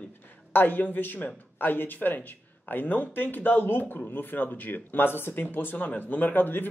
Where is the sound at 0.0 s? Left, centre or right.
Left.